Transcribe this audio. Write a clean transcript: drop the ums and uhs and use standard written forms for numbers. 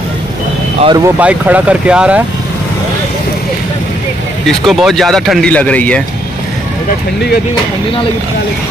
और वो बाइक खड़ा करके आ रहा है। इसको बहुत ज़्यादा ठंडी लग रही है। ठंडी के दिन ठंडी ना लगी।